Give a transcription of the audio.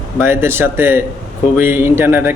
ভাইদের সাথে খুবই ইন্টারনেটের।